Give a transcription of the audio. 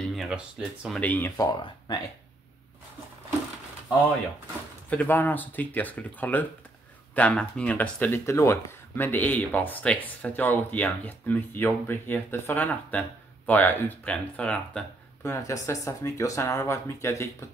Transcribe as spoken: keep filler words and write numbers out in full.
Min röst lite så, men det är ingen fara. Nej. Ja, ja. För det var någon som tyckte jag skulle kolla upp det där med att min röst är lite låg. Men det är ju bara stress för att jag har gått igenom jättemycket jobbigheter förra natten. Var jag utbränd förra natten. På grund av att jag stressade för mycket och sen har det varit mycket att jag gick på.